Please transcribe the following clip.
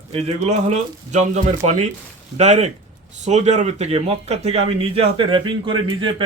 এই যেগুলো হলো জমজমের পানি, ডাইরেক্ট সৌদি আরবের থেকে, মক্কা থেকে আমি নিজে হাতে র্যাপিং করে নিজে।